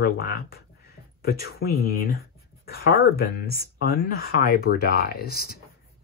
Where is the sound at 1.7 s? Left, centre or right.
Centre.